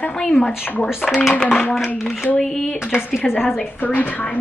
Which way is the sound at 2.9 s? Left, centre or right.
Centre.